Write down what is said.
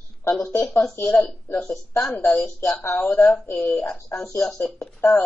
Cuando ustedes consideran los estándares que ahora han sido aceptados.